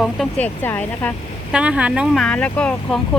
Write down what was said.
ของต้องแจกจ่ายนะคะ ทั้งอาหารน้องหมาแล้วก็ของคน